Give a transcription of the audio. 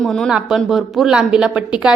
म्हणून आपण भरपूर लांबीला पट्टी काढ.